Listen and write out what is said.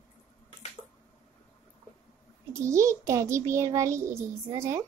ये एक teddy bear वाली इरेजर है।